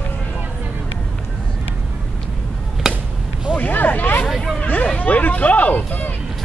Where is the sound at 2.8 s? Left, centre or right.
Centre.